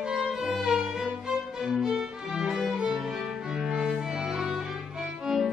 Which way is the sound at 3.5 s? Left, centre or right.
Centre.